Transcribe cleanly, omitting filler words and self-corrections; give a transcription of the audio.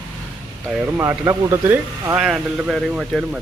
Tyre മാറ്റുന്ന കൂട്ടത്തിൽ ആ ഹാൻഡിലിന്റെ ബെയറിങ് മാറ്റിയാലും മതി.